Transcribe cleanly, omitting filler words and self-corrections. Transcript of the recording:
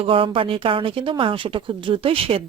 গরম পানির কারণে কিন্তু মাংসটা খুব দ্রুতই সেদ্ধ।